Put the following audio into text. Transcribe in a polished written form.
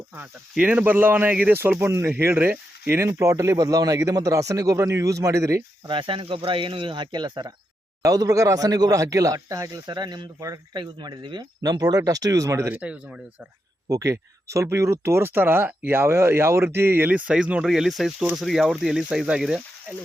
ಹಾಂ ಸರ್. ಏನೇನು ಬದಲಾವಣೆ ಆಗಿದೆ ಸ್ವಲ್ಪ ಹೇಳ್ರಿ. ಏನೇನು ಪ್ಲಾಟಲ್ಲಿ ಬದಲಾವಣೆ ಆಗಿದೆ ಮತ್ತು ರಾಸಾಯನಿಕ ಗೊಬ್ಬರ ನೀವು ಯೂಸ್ ಮಾಡಿದ್ರಿ? ರಾಸಾಯನಿಕ ಗೊಬ್ಬರ ಏನು ಹಾಕಿಲ್ಲ ಸರ್. ಯಾವ್ದು ಪ್ರಕಾರ ರಾಸಾಯನಿಕ ಗೊಬ್ಬರ ಹಾಕಿಲ್ಲ? ಒಟ್ಟು ಹಾಕಿಲ್ಲ ಸರ್. ನಿಮ್ದು ಪ್ರಾಡಕ್ಟ್ ಯೂಸ್ ಮಾಡಿದೀವಿ. ನಮ್ಮ ಪ್ರಾಡಕ್ಟ್ ಅಷ್ಟು ಯೂಸ್ ಮಾಡಿದ್ರಿ? ಅಷ್ಟೇ ಯೂಸ್ ಮಾಡಿದ್ವಿ ಸರ್. ಓಕೆ, ಸ್ವಲ್ಪ ಇವರು ತೋರಿಸ್ತಾರ ಯಾವ ಯಾವ ರೀತಿ ಎಲಿ ಸೈಜ್ ನೋಡ್ರಿ, ಎಲಿ ಸೈಜ್ ತೋರಿಸ್ರಿ, ಯಾವ ರೀತಿ ಎಲಿ ಸೈಜ್ ಆಗಿದೆ.